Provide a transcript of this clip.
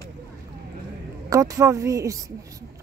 Gott vad vi.